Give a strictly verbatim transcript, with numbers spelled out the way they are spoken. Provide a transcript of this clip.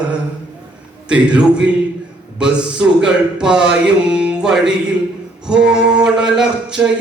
തെരുവിൽ ബസ്സുകൾ പായും വഴിയിൽ ഹോണലർച്ച.